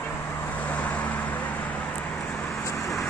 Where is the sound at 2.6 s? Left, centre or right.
Left.